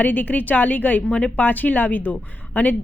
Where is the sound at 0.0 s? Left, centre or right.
Left.